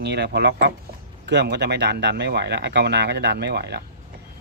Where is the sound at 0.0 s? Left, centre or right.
Right.